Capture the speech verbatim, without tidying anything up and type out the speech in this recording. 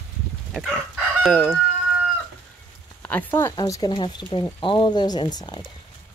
Okay. So I thought I was gonna have to bring all of those inside.